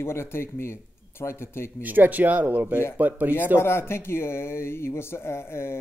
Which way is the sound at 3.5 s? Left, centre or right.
Left.